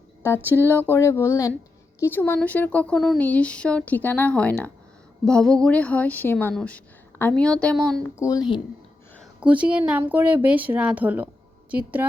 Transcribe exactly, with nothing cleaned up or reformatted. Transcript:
তাচ্ছিল্য করে বললেন, কিছু মানুষের কখনো নিজস্ব ঠিকানা হয় না, ভবঘুরে হয় সে মানুষ। আমিও তেমন কুলহীন। কোচিংয়ের নাম করে বেশ রাত হলো। চিত্রা।